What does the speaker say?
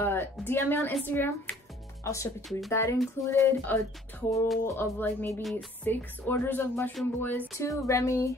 DM me on Instagram. I'll ship it to you. That included a total of like maybe 6 orders of Mushroom Boys, 2 Remy.